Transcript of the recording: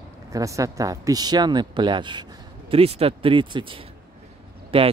Красота. Песчаный пляж. 335.